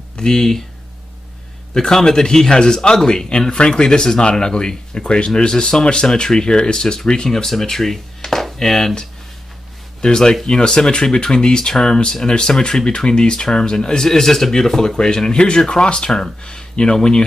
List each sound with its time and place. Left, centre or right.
0.1 s speech: centre
1.7 s speech: centre
10.0 s speech: centre